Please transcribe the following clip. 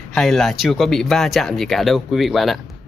hay là chưa có bị va chạm gì cả đâu quý vị bạn ạ.